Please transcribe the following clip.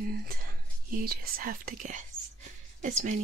And you just have to guess as many.